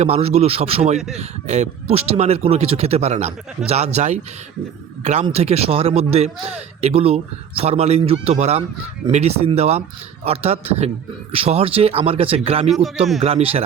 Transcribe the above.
মানুষগুলো সবসময় পুষ্টিমানের কোনো কিছু খেতে পারে না। যা যায় গ্রাম থেকে শহরের মধ্যে এগুলো ফরমালিনযুক্ত ভরা, মেডিসিন দেওয়া, অর্থাৎ শহর চেয়ে আমার কাছে গ্রামই উত্তম, গ্রামই সেরা।